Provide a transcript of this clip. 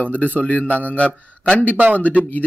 வந்துட்டு சொல்லியிருந்தாங்க. கண்டிப்பா வந்துட்டு இது.